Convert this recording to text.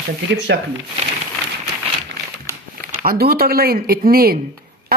عشان تجيب شكله. عند water line 2.